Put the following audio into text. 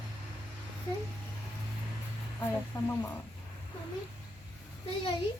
Sí. Allá está mamá. Mami, ¿estoy ahí?